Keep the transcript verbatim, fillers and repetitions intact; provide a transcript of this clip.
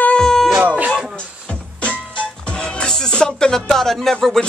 Yo. This is something I thought I never would